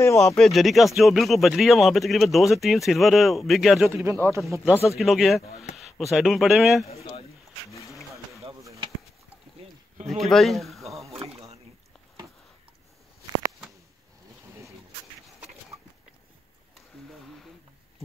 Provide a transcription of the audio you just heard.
वहाँ पे जरी का जो बिल्कुल बजरी है, वहाँ पे तकरीबन 2 से 3 सिल्वर बिग गैर जो तकरीबन 8-8, 10-10 किलो के हैं, वो साइडों में पड़े हुए हैं। विक्की भाई।